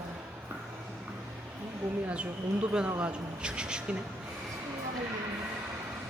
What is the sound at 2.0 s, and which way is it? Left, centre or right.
Speech, centre.